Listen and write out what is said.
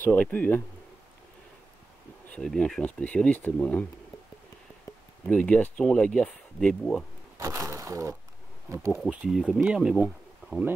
Ça aurait pu, hein. Vous savez bien, je suis un spécialiste, moi. Hein. Le Gaston Lagaffe des bois. Ça va pas croustiller comme hier, mais bon, quand même.